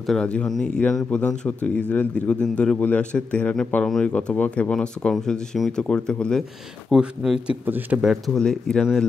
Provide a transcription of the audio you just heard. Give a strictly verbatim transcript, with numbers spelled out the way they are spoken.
রাজি হননি। ইরানের প্রধান শত্রু ইসরায়েল দীর্ঘদিন ধরে বলে আসছে, তেহরানের পারমাণবিক অথবা ক্ষেপণাস্ত্র কর্মসূচি সীমিত করতে হলে কূটনৈতিক প্রচেষ্টা ব্যর্থ হলে ইরানের।